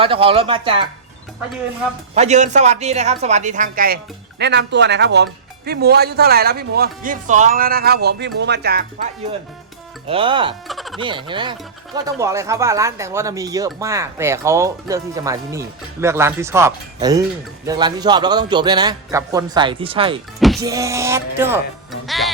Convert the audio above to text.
เจ้าของรถมาจาก พยืนครับ พะยืนสวัสดีนะครับ สวัสดีทางไกล แนะนำตัวหน่อยครับผม พี่หมูอายุเท่าไหร่แล้วพี่หมู22แล้วนะครับผมพี่หมูมาจากพระยืน เออ นี่เห็นไหมก็ต้องบอกเลยครับว่าร้านแต่งรถน่ะมีเยอะมาก แต่เขาเลือกที่จะมาที่นี่ เลือกร้านที่ชอบ เออเลือกร้านที่ชอบแล้วก็ต้องจบด้วยนะ กับคนใส่ที่ใช่ เจ็ดด้วย